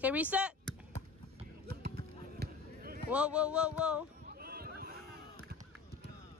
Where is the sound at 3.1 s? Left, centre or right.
Centre.